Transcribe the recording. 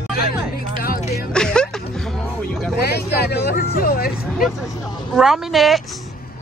Romy next.